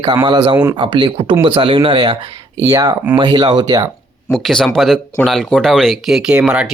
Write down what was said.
कामाला जाऊन आपले कुटुंब चालविणाऱ्या या महिला होत्या. मुख्य संपादक कुणाल कोठावळे, के. के. मराठी.